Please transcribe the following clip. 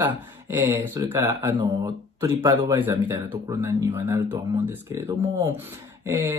それから、トリップアドバイザーみたいなところにはなるとは思うんですけれども、